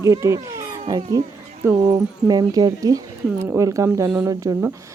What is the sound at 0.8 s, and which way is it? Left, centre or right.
Speech, right.